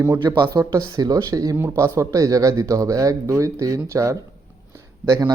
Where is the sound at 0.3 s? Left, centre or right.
Right.